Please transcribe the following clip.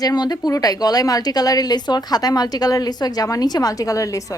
এর মধ্যে পুরোটাই গলায় মাল্টি কালারের লেস ওয়ার্ক, হাতায় multi colour less work, জামার নিচে multi colour less work.